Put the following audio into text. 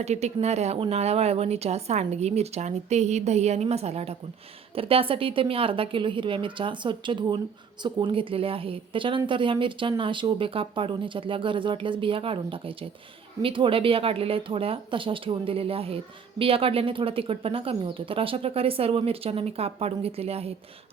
टिकणाऱ्या उन्हाळ्या वाळवणीच्या सांडगी मिरच्या आणि तेही दही आणि मसाला टाकून. तर त्यासाठी इथे मी अर्धा किलो हिरव्या मिरच्या स्वच्छ धुवून सुकवून घेतलेल्या आहेत. त्याच्यानंतर ह्या मिरच्यांना असे उभे काप पाडून ह्याच्यातल्या गरज वाटल्यास बिया काढून टाकायच्या आहेत. मी थोड्या बिया काढलेल्या आहेत, थोड्या तशाच ठेवून दिलेल्या आहेत. बिया काढल्याने थोडा तिखटपणा कमी होतो. तर अशा प्रकारे सर्व मिरच्यांना मी काप पाडून घेतलेले आहेत.